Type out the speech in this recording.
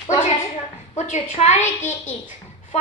What you're trying to get is.